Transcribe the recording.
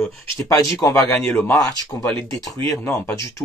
Je t'ai pas dit qu'on va gagner le match, qu'on va les détruire. Non, pas du tout.